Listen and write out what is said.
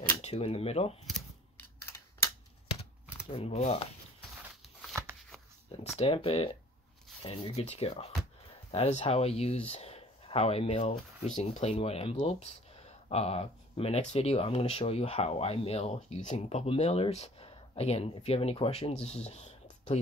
And two in the middle. And voila. And stamp it, and you're good to go. That is how I mail using plain white envelopes. In my next video, I'm going to show you how I mail using bubble mailers. Again, if you have any questions, please.